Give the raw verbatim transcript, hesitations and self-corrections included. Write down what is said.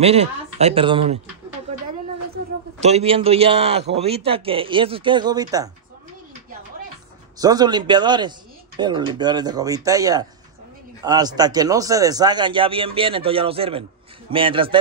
Mire, ay, perdóname. Estoy viendo ya, Jovita, que... ¿Y eso es qué, Jovita? Son mis limpiadores. Son sus limpiadores. Sí. Mira los limpiadores de Jovita ya. Hasta que no se deshagan ya bien, bien, entonces ya no sirven. Mientras estén